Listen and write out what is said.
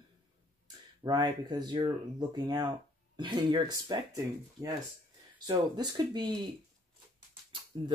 Right? Because you're looking out and you're expecting. Yes. So this could be the